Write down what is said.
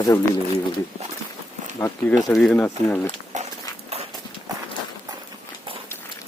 ठेवलेली आहे एवढी, बाकी काय सगळी नाचणी झाली.